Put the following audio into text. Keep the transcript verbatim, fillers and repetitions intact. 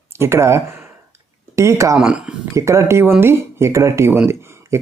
ఇక్కడ tea common, ఇక్కడ tea ఉంది, ఇక్కడ టీ ఉంది.